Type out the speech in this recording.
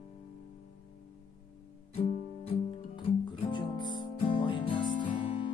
Tu Grudziądz, moje miasto.